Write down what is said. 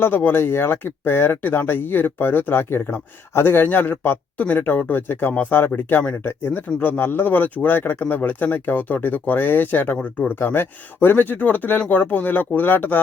നല്ലതുപോലെ ഇളക്കി പെരട്ടി ദാണ്ട ഈ ഒരു പരുവത്തിലാക്കി എടുക്കണം. അത് കഴിഞ്ഞാൽ ഒരു 10 മിനിറ്റ് ഔട്ട് വെച്ചേക്കാം മസാല പിടിക്കാൻ വേണ്ടിയിട്ട്. എന്നിട്ടുണ്ടല്ലോ നല്ലതുപോലെ ചൂടായി കിടക്കുന്ന വെളിച്ചെണ്ണയ്ക്കകത്തോട്ട് ഇത് കുറേശ്ശായിട്ട് അങ്ങോട്ട് ഇട്ട് കൊടുക്കാമേ. ഒരുമിച്ചിട്ട് കൊടുത്തില്ലെങ്കിലും കുഴപ്പമൊന്നുമില്ല. കൂടുതലായിട്ട്.